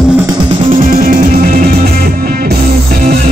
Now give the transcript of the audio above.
(no speech)